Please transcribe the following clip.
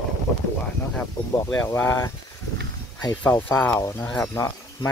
บ่ตั๋วเนาะครับ ผมบอกแล้วว่าให้ฟ้าวๆ นะครับเนาะ